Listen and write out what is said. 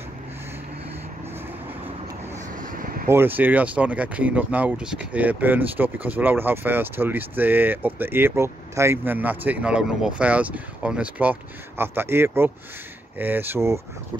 All this area is starting to get cleaned up now. We're just burning stuff because we're allowed to have fires till at least up to April time, then that's it. You're not allowed no more fires on this plot after April. So we're